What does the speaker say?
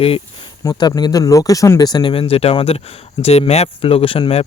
এই মুহূর্তে আপনি কিন্তু লোকেশন বেছে নেবেন, যেটা আমাদের যে map, location map.